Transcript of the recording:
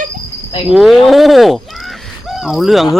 โอ้ เอาเรื่องเฮ